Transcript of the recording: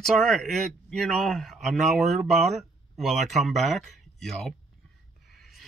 It's all right. You know, I'm not worried about it. Will I come back? Yup.